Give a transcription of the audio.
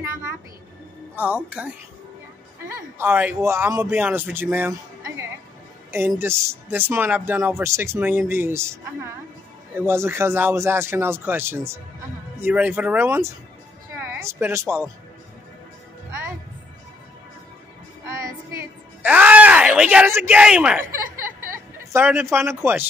Not happy. Oh, okay. Yeah. All right. Well, I'm gonna be honest with you, ma'am. Okay. And this month, I've done over 6 million views. Uh-huh. It wasn't because I was asking those questions. Uh-huh. You ready for the real ones? Sure. Spit or swallow? Spit. All right, we got us a gamer. Third and final question.